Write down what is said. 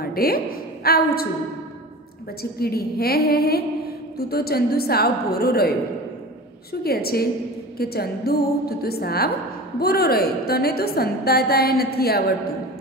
માટે આવું છું. પછી કીડી, હે હે હે, તું તો ચંદુ સાવ ભોરો રહ્યો. શું કહે છે કે ચંદુ, તું તો સાવ ભોરો રહ્યો, તને તો સંતાતાય નથી આવડતું.